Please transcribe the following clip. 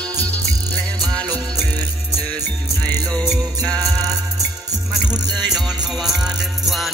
แล้วมาลงเพลินเดินอยู่ในโลกา มนุษย์เลยนอนภาวะนึกว่า